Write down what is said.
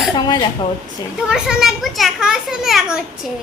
সময় দেখা হচ্ছে। তোমার সঙ্গে একবার চা খাওয়ার সঙ্গে দেখা হচ্ছে।